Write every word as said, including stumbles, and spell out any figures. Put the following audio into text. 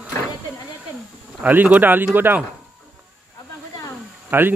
Alin go down, Alin go down. Abang go down. Alin.